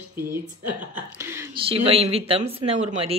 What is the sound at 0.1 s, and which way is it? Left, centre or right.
A woman's voice, centre.